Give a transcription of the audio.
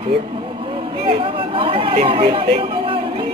With Team Builtech.